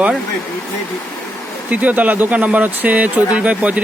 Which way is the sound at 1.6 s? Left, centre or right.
Right.